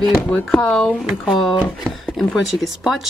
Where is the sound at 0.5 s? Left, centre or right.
Centre.